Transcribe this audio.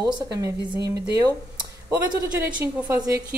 Bolsa que a minha vizinha me deu. Vou ver tudo direitinho que vou fazer aqui.